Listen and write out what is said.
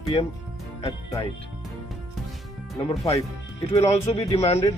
p.m. at night. Number 5. It will also be demanded